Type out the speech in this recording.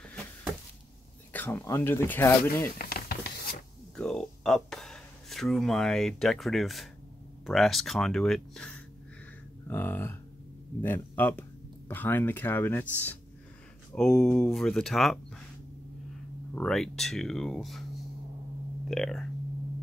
They come under the cabinet, go up through my decorative brass conduit, then up behind the cabinets, over the top, right to there.